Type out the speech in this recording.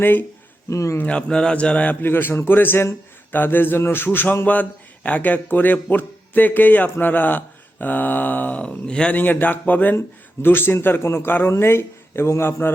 নেই। আপনারা যারা অ্যাপ্লিকেশন করেছেন তাদের জন্য সুসংবাদ, এক এক করে প্রত্যেকেই আপনারা হিয়ারিংয়ের ডাক পাবেন, দুশ্চিন্তার কোনো কারণ নেই। এবং আপনারা